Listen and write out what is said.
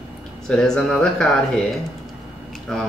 So there's another card here.